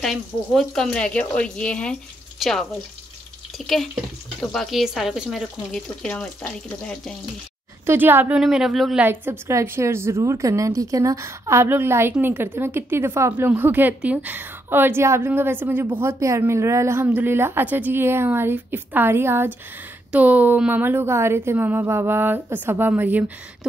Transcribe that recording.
Time बहुत कम रह गया। और ये हैं चावल, ठीक है। तो बाकी ये सारा कुछ मैं रखूँगी, तो फिर हम इफ्तारी के लिए बैठ जाएंगे। तो जी आप लोगों ने मेरा vlog like, subscribe, share ज़रूर करना है, ठीक है ना। आप लोग लाइक नहीं करते, मैं कितनी दफ़ा आप लोगों को कहती हूँ। और जी आप लोगों का वैसे मुझे बहुत प्यार मिल रहा है अल्हम्दुलिल्लाह। अच्छा जी, ये है हमारी इफ्तारी आज। तो मामा लोग आ रहे थे, मामा, बाबा, सबा, मरियम। तो।